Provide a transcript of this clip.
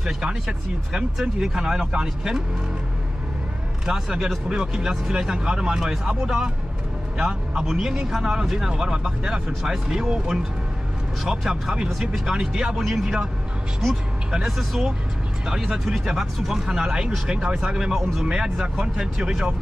Vielleicht gar nicht jetzt, die fremd sind, die den Kanal noch gar nicht kennen. Klar ist dann wieder das Problem, okay, die lassen vielleicht dann gerade mal ein neues Abo da, ja, abonnieren den Kanal und sehen dann, oh, warte mal, was macht der da für einen Scheiß, Lego und schraubt hier am Trabi, interessiert mich gar nicht, deabonnieren wieder. Gut, dann ist es so. Dadurch ist natürlich der Wachstum vom Kanal eingeschränkt, aber ich sage mir mal, umso mehr dieser Content theoretisch auf dem